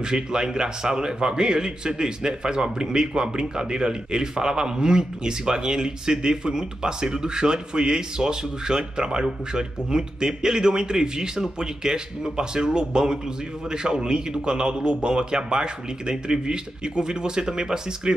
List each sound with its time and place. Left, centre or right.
0.0 s a man's voice: right